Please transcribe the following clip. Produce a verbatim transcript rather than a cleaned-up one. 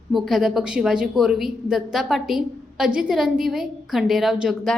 मुख्याध्यापक शिवाजी कोरवी, दत्ता पाटील, अजित रणदिवे, खंडेराव जगदाळे.